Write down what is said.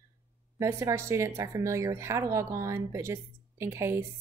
Most of our students are familiar with how to log on, but just in case